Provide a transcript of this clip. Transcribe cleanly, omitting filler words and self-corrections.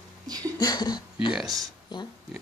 Yes. Yeah?